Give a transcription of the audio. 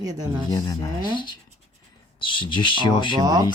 11. 11. 38 Obok.